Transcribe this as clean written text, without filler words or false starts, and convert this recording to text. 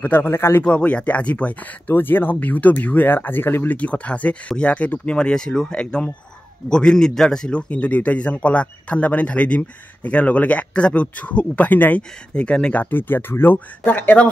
তাৰ ফালে কালি পুৱাব, ইয়াতে আজি পুৱাই। তো যিয়ে নহওক, বিহুতো বিহুৱে আৰু আজিকালি বুলি কি কথা আছে। বঢ়িয়াকৈ টোপনি মাৰি আছিলোঁ, একদম গভীৰ নিদ্ৰাত আছিলোঁ। কিন্তু দেউতাই যিজন ক'লা ঠাণ্ডা পানী ঢালি দিম, সেইকাৰণে লগে লগে এক জাপে উঠছোঁ, উপায় নাই। সেইকাৰণে গাটো এতিয়া ধুই লওঁ। তাক এটা।